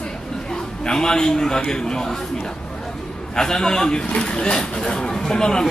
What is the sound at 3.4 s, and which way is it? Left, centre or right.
A man's voice, centre.